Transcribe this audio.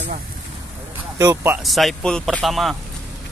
Itu Pak Saipul pertama.